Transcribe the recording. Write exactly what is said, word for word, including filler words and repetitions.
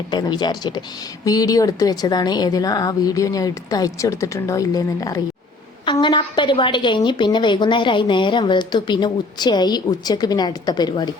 എന്ന് വിചാരിച്ചിട്ട് വീഡിയോ എടുത്ത് വെച്ചതാണ്. ഏതെങ്കിലും ആ വീഡിയോ ഞാൻ എടുത്ത് അയച്ചു കൊടുത്തിട്ടുണ്ടോ ഇല്ലേന്ന് അറിയില്ല. അങ്ങനെ ആ പരിപാടി കഴിഞ്ഞ് പിന്നെ വൈകുന്നേരമായി, നേരം വെളുത്തു, പിന്നെ ഉച്ചയായി. ഉച്ചക്ക് പിന്നെ അടുത്ത പരിപാടി.